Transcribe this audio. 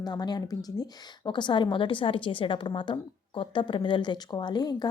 అనిపించింది. ఒకసారి మొదటిసారి చేసేటప్పుడు మాత్రం కొత్త ప్రమిదలు తెచ్చుకోవాలి. ఇంకా.